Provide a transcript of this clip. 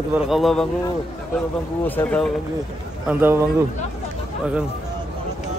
Barakallah bangku. Bangku, saya tahu bangku. Mantap bangku. Makan.